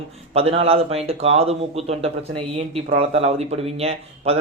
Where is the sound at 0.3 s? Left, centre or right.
Right.